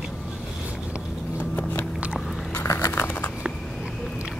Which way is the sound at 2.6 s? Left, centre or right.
Left.